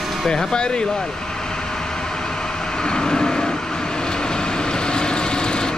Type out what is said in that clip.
Tehdäänpä eri lailla.